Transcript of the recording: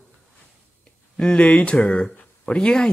Later. What are you guys